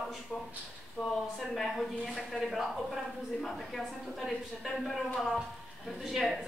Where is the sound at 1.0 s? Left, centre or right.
Centre.